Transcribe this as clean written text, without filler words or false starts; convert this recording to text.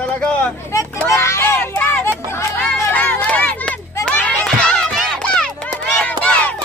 Talaga.